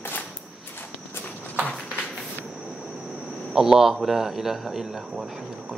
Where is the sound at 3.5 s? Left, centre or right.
Centre.